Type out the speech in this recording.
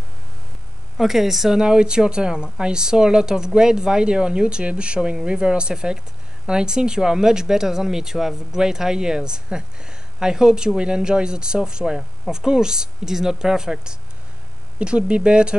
Okay, so now it's your turn. I saw a lot of great video on YouTube showing ReverseFX, and I think you are much better than me to have great ideas. I hope you will enjoy the software. Of course, it is not perfect. It would be better.